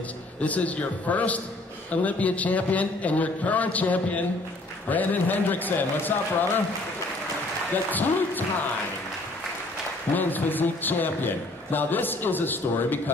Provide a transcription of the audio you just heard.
This is your first Olympia champion and your current champion, Brandon Hendrickson. What's up, brother? The two-time men's physique champion. Now, this is a story because